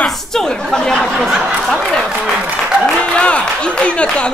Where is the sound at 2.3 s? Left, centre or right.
Right.